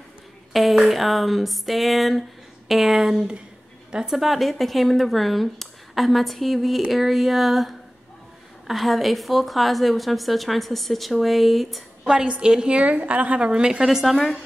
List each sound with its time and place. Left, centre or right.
0.5 s speech: centre
12.0 s a woman's voice: centre
13.8 s speech: centre